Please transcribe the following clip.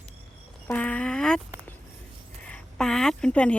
ปาด ปาดเพื่อนๆเห็น